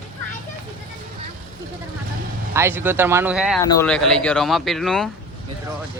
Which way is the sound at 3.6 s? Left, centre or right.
Centre.